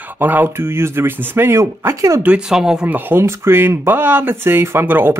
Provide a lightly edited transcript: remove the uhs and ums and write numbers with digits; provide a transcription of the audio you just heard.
On how to use the recents menu. I cannot do it somehow from the home screen, but let's say if I'm gonna open